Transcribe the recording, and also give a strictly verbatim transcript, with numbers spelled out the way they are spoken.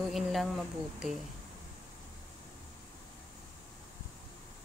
Haluin lang mabuti.